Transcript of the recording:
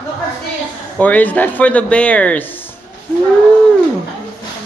Or is that for the bears? Woo!